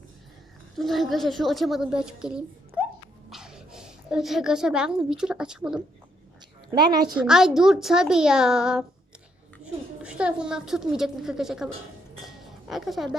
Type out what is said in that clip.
Dur arkadaşlar, şunu açamadım, bir açıp geleyim. Evet arkadaşlar, ben bunu bir türlü açamadım. Ben açayım. Ay dur tabii ya. Şu tarafından tutmayacak arkadaşlar. Arkadaşlar ben